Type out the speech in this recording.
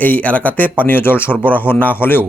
এই এলাকাতে পানীয় জল সরবরাহ না হলেও।